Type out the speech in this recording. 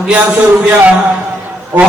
1100 રૂપિયા.